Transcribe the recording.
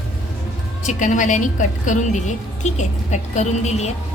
चिकनवाल्यांनी cut करून दिली आहे. ठीक आहे, कट करून दिली आहे.